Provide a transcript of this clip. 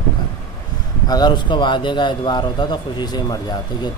अगर उसको वादे का एतबार होता तो खुशी से ही मर जाते कि।